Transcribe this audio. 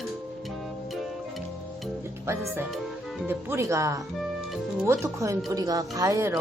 이렇게 빠졌어요. 근데 뿌리가, 워터코인 뿌리가 가해로.